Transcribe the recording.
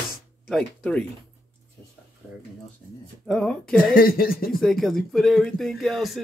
Like 3. Just I put everything else in there. Oh, okay. He said because he put everything else in.